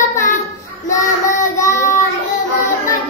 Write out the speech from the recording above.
प म म ग म म.